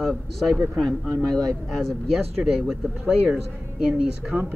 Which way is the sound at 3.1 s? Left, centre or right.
Centre.